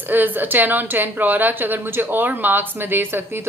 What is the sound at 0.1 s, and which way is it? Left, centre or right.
A woman's voice, right.